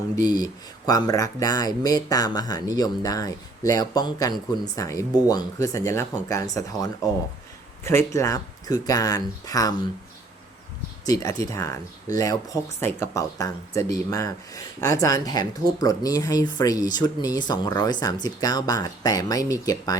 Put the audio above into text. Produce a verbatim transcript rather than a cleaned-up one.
ดี ความรักได้ เมตตามหานิยมได้ แล้วป้องกันคุณไสยบ่วงคือสัญลักษณ์ของการสะท้อนออก เคล็ดลับคือการทำ จิตอธิษฐานแล้วพกใส่กระเป๋าตังค์จะดีมาก อาจารย์แถมธูปปลดหนี้ให้ฟรีชุดนี้ สองร้อยสามสิบเก้า บาท แต่ไม่มีเก็บปลาย